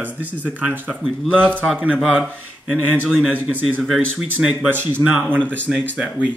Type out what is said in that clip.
This is the kind of stuff we love talking about. And Angelina, as you can see, is a very sweet snake, but she's not one of the snakes that we